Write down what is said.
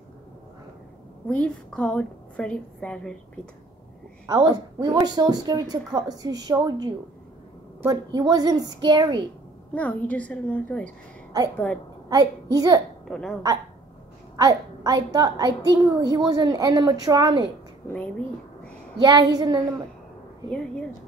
We've called Freddy Fazbear's Pizza. We were so scared to show you, but he wasn't scary. No, you just said another choice. But I don't know. I think he was an animatronic. Maybe. Yeah, he's an animatronic. Yeah, he is.